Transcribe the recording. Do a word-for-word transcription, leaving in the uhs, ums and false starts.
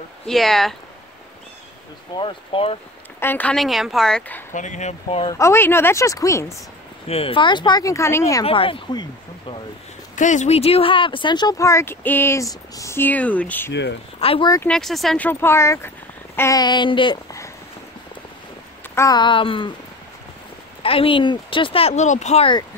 Yeah. There's Forest Park. And Cunningham Park. Cunningham Park. Oh wait, no, that's just Queens. Yeah. Forest Park and Cunningham Park. I meant, I meant Queens, I'm sorry. Because we do have, Central Park is huge. Yeah. I work next to Central Park, and um, I mean, just that little part.